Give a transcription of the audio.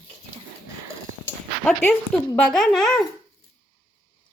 तेच तू बघा ना.